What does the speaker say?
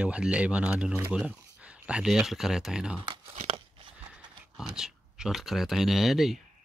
واحد اللعيبة أنا غادي نقولها لكم، لاحظ ليا في الكريطينه، هات شوف الكريطينه هادي.